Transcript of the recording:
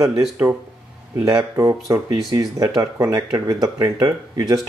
The list of laptops or PCs that are connected with the printer. You just